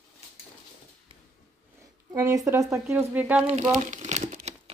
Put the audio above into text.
On jest teraz taki rozbiegany, bo